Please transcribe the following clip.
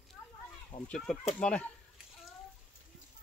ធម្មជាតិពិតពិតមកនេះ។